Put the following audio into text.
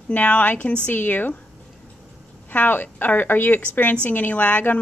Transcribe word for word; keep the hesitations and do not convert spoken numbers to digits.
Now I can see you. How are, are you experiencing any lag on